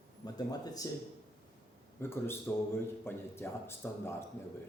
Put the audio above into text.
В математиці використовують поняття стандартний вираз.